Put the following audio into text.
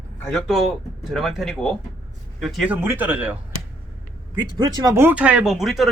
가격도 저렴한 편이고, 요 뒤에서 물이 떨어져요. 그렇지만 목욕차에 뭐 물이 떨어져.